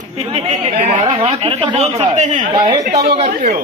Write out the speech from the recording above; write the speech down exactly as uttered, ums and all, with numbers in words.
तुम्हारा हाथ कितना अरे तो बोल सकते हैं। काहे इतना वो करते हो?